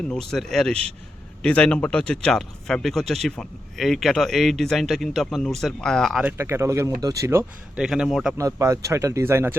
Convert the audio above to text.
নুরসের এরিশ, design নম্বরটা হচ্ছে 4, fabric হচ্ছে শিফন। এই ডিজাইনটা কিন্তু আপনার নুরসের আরেকটা ক্যাটালগের মধ্যেও ছিল। তো এখানে মোট আপনার 6টা ডিজাইন আছে।